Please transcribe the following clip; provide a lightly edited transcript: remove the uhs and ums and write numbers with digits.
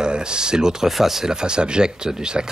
C'est l'autre face, c'est la face abjecte du sacré.